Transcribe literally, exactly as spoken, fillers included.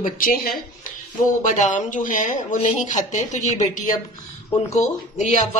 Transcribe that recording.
बच्चे हैं वो बादाम जो हैं वो नहीं खाते, तो ये बेटी अब उनको ये अब।